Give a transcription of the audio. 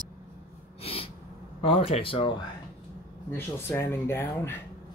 Okay, so initial sanding down.